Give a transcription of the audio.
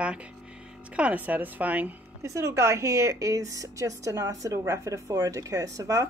Back. It's kind of satisfying. This little guy here is just a nice little Rhaphidophora decursiva.